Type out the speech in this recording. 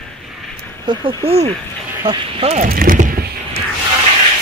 Hoo hoo hoo. Ha ha.